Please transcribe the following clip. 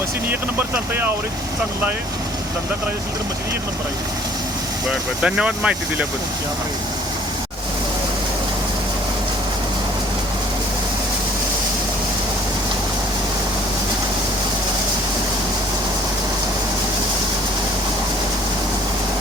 Machine एक number चालतंय, average चांगला आहे. धंदा करायचा असेल तर मशीन एक नंबर आहे. बरं बरं, धन्यवाद माहिती दिल्याबद्दल. ओके, आभार.